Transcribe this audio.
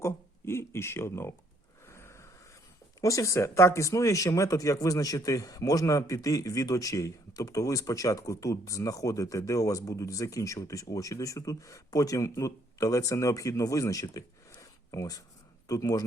Око і ще одне око. Ось і все. Так, існує ще метод, як визначити, можна піти від очей. Тобто ви спочатку тут знаходите, де у вас будуть закінчуватись очі, десь отут. Потім, ну, але це необхідно визначити. Ось. Тут можна.